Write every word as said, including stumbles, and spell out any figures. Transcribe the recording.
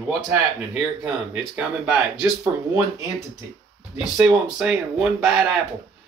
What's happening? Here it comes. It's coming back just from one entity. Do you see what I'm saying? One bad apple.